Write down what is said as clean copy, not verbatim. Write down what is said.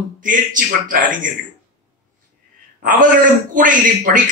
தேர்ச்சி பெற்ற அறிஞர்கள். அவர்களும் கூட இதை படிக்க.